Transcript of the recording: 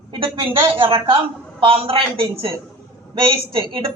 ഇടുപ്പിന്റെ ഇറക്കം 12 inch. Waste.